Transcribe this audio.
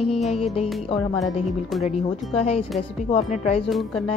ही है ये दही और हमारा दही बिल्कुल रेडी हो चुका है। इस रेसिपी को आपने ट्राई ज़रूर करना।